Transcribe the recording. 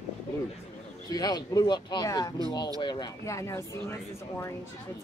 Blue. See how it's blue up top? Yeah. It's blue all the way around. Yeah, no, see, his is orange. It's